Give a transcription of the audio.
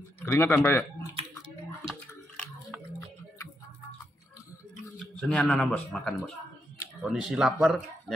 Keringatan Pak ya. Seni anak bos, makan bos. Kondisi lapar.